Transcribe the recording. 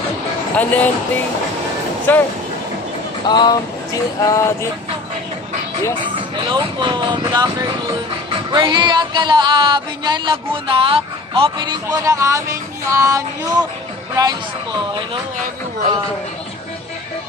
And then, sir, yes. Hello po, good afternoon. We're here at Biñan, Laguna. Opening po ng aming new branch po. Hello everyone.